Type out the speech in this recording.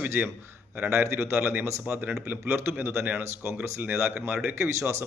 വിജയം 2026 നിയമസഭാ തെരഞ്ഞെടുപ്പിലും പുലർത്തും എന്ന് തന്നെയാണ് കോൺഗ്രസിൽ നേതാക്കന്മാരുടെയൊക്കെ വിശ്വാസം.